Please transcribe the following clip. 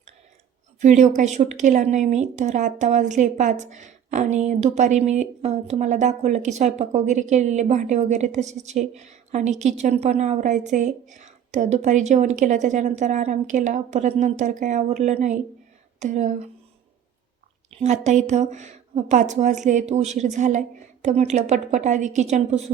Video काही shoot केला नाही मी. तर आत्ता वाजले 5 आणि दुपारी मी तुम्हाला दाखवलं की स्वयंपाक वगैरे केलेले, भांडे वगैरे तसेच आहे आणि किचन पण आवरायचे आहे. तर दुपारी जेवण केलं, त्याच्यानंतर आराम केला, परत नंतर काही आवरलं नाही. तर आता इथं 5 वाजलेत, उशीर झाला आहे. तर म्हटलं पटपट आधी किचन पुसून.